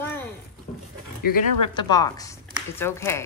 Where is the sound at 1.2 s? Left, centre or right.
Left.